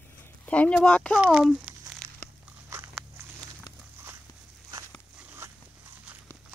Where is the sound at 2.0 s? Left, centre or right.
Right.